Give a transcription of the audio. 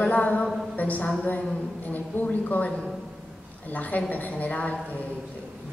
Lado, pensando en el público, en la gente en general, que